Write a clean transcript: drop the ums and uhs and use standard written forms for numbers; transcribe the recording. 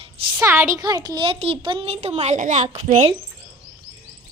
साडी घातली आहे, ती पण मी तुम्हाला दाखवेल.